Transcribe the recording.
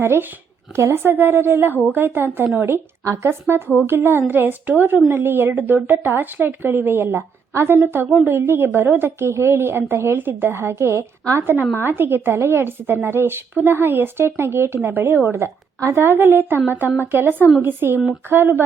ನರೇಶ್, ಕೆಲಸಗಾರರೆಲ್ಲ ಹೋಗಾಯ್ತಾ ಅಂತ ನೋಡಿ. ಅಕಸ್ಮಾತ್ ಹೋಗಿಲ್ಲ ಅಂದ್ರೆ ಸ್ಟೋರ್ ರೂಮ್ನಲ್ಲಿ ಎರಡು ದೊಡ್ಡ ಟಾರ್ಚ್ ಲೈಟ್ಗಳಿವೆಯಲ್ಲ, ಅದನ್ನು ತಗೊಂಡು ಇಲ್ಲಿಗೆ ಬರೋದಕ್ಕೆ ಹೇಳಿ ಅಂತ ಹೇಳ್ತಿದ್ದ ಹಾಗೆ ಆತನ ಮಾತಿಗೆ ತಲೆಯಾಡಿಸಿದ ನರೇಶ್ ಪುನಃ ಎಸ್ಟೇಟ್ನ ಗೇಟಿನ ಬಳಿ ಓಡ್ದ. ಅದಾಗಲೇ ತಮ್ಮ ತಮ್ಮ ಕೆಲಸ ಮುಗಿಸಿ ಮುಕ್ಕಾಲು.